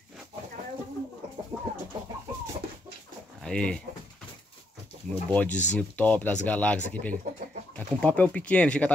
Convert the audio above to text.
Aí. Meu bodezinho top das galáxias aqui. Tá com papel pequeno, chega a tá.